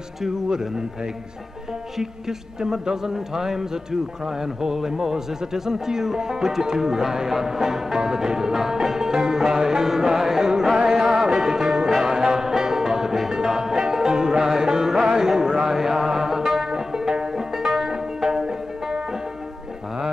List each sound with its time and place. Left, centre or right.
0.5 s speech: right
2.0 s a man's voice: centre
10.9 s music: centre